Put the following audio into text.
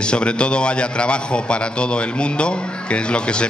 Sobre todo haya trabajo para todo el mundo, que es lo que se